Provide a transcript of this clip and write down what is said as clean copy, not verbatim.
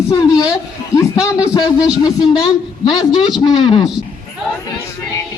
Diye İstanbul Sözleşmesi'nden vazgeçmiyoruz.